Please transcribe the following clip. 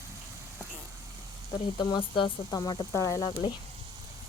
तर इथं मस्त असं टमाटर तळायला लागले.